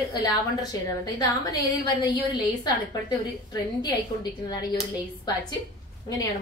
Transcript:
Lavender ഷെയ്ഡാണ് കേട്ടോ. ഇത് ദാമൻ ഏരിയയിൽ വരുന്ന ഈ ഒരു ലേസ് ആണ് ഇപ്പോഴത്തെ ഒരു ട്രെൻഡി ആയിക്കൊണ്ടിരിക്കുന്നതാണ് ഈ ഒരു ലേസ് പാച്ച്. ഇങ്ങനെയാണ്.